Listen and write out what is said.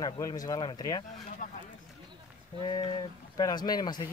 Ένα γκολ, εμείς βάλαμε 3. Περασμένοι είμαστε.